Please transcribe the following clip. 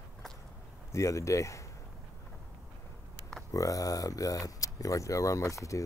The other day, around March 15th.